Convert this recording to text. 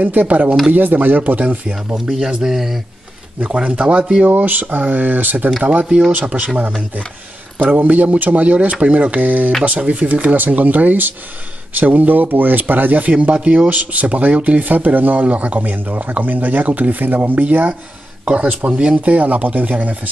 Para bombillas de mayor potencia, bombillas de 40 vatios, 70 vatios aproximadamente. Para bombillas mucho mayores, primero que va a ser difícil que las encontréis. Segundo, pues para ya 100 vatios se podría utilizar, pero no lo recomiendo. Os recomiendo ya que utilicéis la bombilla correspondiente a la potencia que necesitéis.